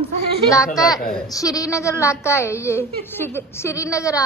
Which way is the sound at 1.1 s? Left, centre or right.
Centre.